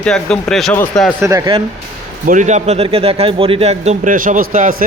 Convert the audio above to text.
এটা একদম ফ্রেশ অবস্থায় আছে। দেখেন বডিটা আপনাদেরকে দেখাই, বডিটা একদম ফ্রেশ অবস্থায় আছে।